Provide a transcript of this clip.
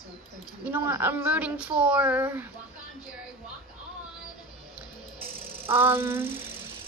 You know what? I'm rooting for.